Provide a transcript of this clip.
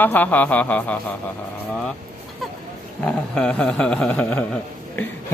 Ha ha ha ha ha ha ha.